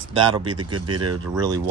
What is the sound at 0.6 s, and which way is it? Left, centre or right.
Speech, right.